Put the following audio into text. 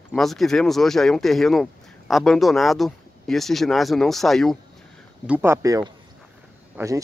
Mas o que vemos hoje aí é um terreno abandonado e esse ginásio não saiu do papel. A gente